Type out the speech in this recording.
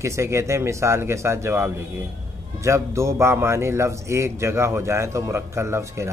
किसे कहते हैं? मिसाल के साथ जवाब लिखिए। जब दो बामानी लफ्ज़ एक जगह हो जाएं तो मुरक्कब लफ्ज़ कहलाते।